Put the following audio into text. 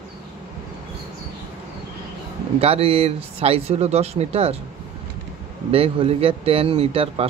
গাড়ির সাইজ হলো 10 মিটার, বেগ হলে গিয়ে 10 মিটার পার।